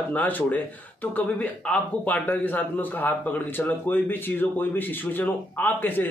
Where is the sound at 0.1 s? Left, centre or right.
Left.